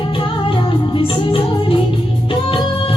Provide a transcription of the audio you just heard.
का राग सुनो रे।